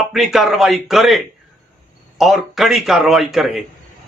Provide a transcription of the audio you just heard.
अपनी कार्रवाई करे और कड़ी कार्रवाई करे।